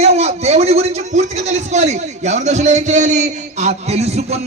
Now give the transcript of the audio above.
దేవుని గురించి పూర్తిగా తెలుసుకోవాలి. యవన దశలో ఏం చేయాలి? ఆ తెలుసుకున్న.